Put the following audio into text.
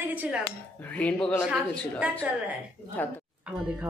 দেখেছিলাম, rainbow colour দেখেছিল। Colour. আমাদের।